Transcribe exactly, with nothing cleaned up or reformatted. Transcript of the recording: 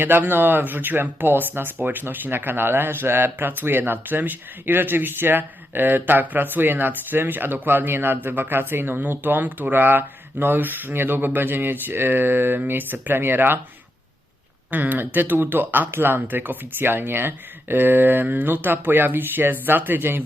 Niedawno wrzuciłem post na społeczności na kanale, że pracuję nad czymś i rzeczywiście e, tak, pracuję nad czymś, a dokładnie nad wakacyjną nutą, która no już niedługo będzie mieć e, miejsce premiera. Mm, Tytuł to Atlantyk oficjalnie. Yy, Nuta pojawi się za tydzień.